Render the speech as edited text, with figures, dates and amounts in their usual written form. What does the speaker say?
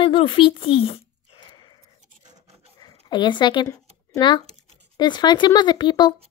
My little feetsies. I guess I can now let's find some other people.